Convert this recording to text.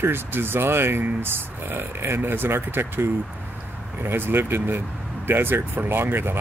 Designs, and as an architect who has lived in the desert for longer than